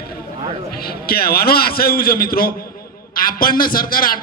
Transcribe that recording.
કહેવાનો આશય એવું છે મિત્રો, આપણને સરકાર.